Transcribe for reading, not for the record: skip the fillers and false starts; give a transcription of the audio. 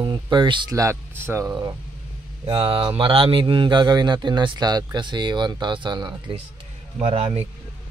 First slot. So, maraming gagawin natin na slot kasi 1,000 lang at least. Marami.